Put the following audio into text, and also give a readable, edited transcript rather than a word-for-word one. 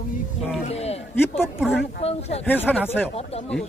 입법부를 해산하세요.